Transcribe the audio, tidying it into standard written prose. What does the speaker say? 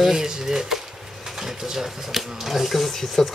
ゲージで、じゃあ重ねます。必殺。